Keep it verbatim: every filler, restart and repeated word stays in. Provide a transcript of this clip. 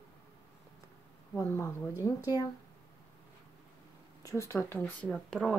Вон молоденькие. Чувствует он себя просто.